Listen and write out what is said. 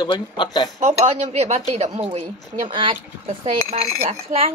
ទៅវិញអត់ទេ បងប្អូនខ្ញុំរៀនបានទី11ខ្ញុំអាចសរសេរបានខ្លះខ្លះ។